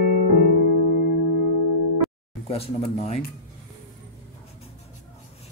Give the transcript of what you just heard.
Question number 9.